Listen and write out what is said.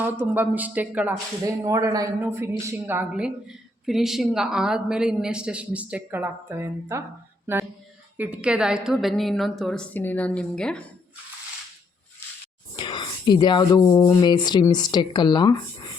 ತುಂಬ ಮಿಸ್ಟೇಕ್ಗಳಾಗ್ತಿದೆ. ನೋಡೋಣ, ಇನ್ನೂ ಫಿನಿಶಿಂಗ್ ಆಗಲಿ. ಫಿನಿಶಿಂಗ್ ಆದಮೇಲೆ ಇನ್ನೆಷ್ಟೆಷ್ಟು ಮಿಸ್ಟೇಕ್ಗಳಾಗ್ತವೆ ಅಂತ. ನಾನು ಇಟ್ಕೆದಾಯಿತು, ಬನ್ನಿ ಇನ್ನೊಂದು ತೋರಿಸ್ತೀನಿ ನಾನು ನಿಮಗೆ. ಇದ್ಯಾವುದು ಮೇಸ್ತ್ರಿ ಮಿಸ್ಟೇಕ್ ಅಲ್ಲ.